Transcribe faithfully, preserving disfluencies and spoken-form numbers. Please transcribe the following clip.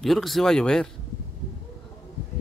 Yo creo que sí va a llover.